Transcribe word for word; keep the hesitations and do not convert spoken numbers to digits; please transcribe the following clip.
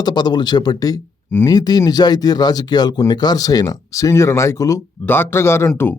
పదవులు చేపట్టి నీతి నిజాయితీ రాజకీయాలకు నికార్సైన సీనియర్ నాయకులు డాక్టర్ గారంటూ.